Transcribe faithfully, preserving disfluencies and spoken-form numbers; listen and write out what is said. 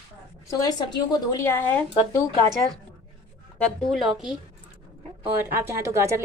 So guys, सब्जियों को धो लिया है, कद्दू, गाजर, कद्दू, लौकी, और आप चाहें तो गाजर।